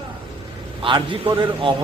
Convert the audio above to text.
আরজিকরের।